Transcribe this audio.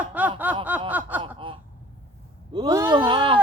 으하.